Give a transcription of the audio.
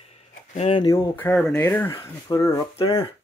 And the old carbonator, I put her up there.